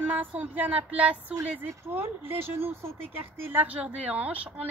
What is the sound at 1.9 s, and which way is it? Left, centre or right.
Speech, right.